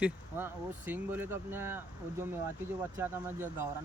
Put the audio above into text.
हाँ, वो सिंग बोले तो अपने वो जो मेवाती जो बच्चा था, मैं जो गौरा।